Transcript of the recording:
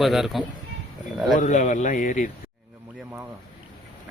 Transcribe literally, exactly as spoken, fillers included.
இதாக இருக்கும். போர் லெவல்லாம் ஏறி இருக்கு. எங்கள் மூலியமாக.